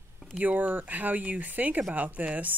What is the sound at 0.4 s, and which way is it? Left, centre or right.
Speech, right.